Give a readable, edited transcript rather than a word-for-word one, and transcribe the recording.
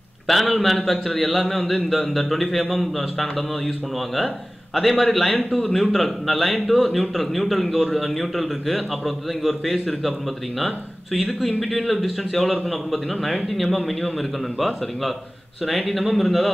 Panel manufacturer எல்லாமே வந்து இந்த 25 mm ஸ்டாண்டர்ட் தான் யூஸ் பண்ணுவாங்க. அதே மாதிரி line to neutral, line to neutral, neutral இங்கே ஒரு நியூட்ரல் இருக்கு, அப்புறம் வந்து இங்கே ஒரு ஃபேஸ் இருக்கு அப்படின்னு பார்த்தீங்கன்னா, ஸோ இதுக்கு இன்பிட்வீனில் டிஸ்டன்ஸ் எவ்வளோ இருக்கணும் அப்படின்னு பார்த்தீங்கன்னா 19 mm மினிமம் இருக்கணும் நண்பா, சரிங்களா? ஸோ 19 mm இருந்தால் தான்.